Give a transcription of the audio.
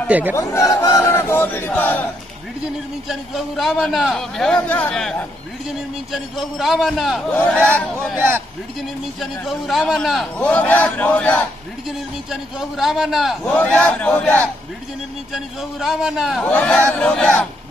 Bridge నిర్మించని Jogu Ramanna, bridge నిర్మించని Jogu Ramanna, bridge నిర్మించని Jogu Ramanna, bridge నిర్మించని Jogu Ramanna, bridge నిర్మించని Jogu Ramanna.